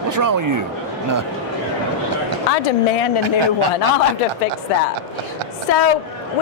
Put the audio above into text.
What's wrong with you? No. I demand a new one. I'll have to fix that. So.